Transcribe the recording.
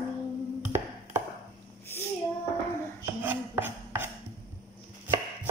We are the champions.